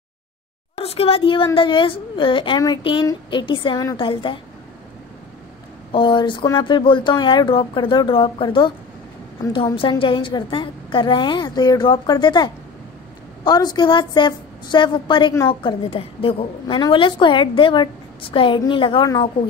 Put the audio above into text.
और उसके बाद ये बंदा जो है M1887 उठा लेता है और इसको मैं फिर बोलता हूँ यार ड्रॉप कर दो, ड्रॉप कर दो, हम थॉमसन चैलेंज कर रहे हैं, तो ये ड्रॉप कर देता है। और उसके बाद सैफ ऊपर एक नॉक कर देता है। देखो मैंने बोला इसको head they, but इसका हेड नहीं लगा और नॉक हो गया।